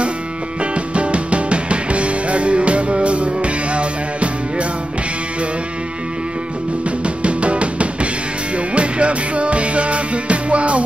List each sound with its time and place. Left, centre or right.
0.9 s music: right
7.2 s music: right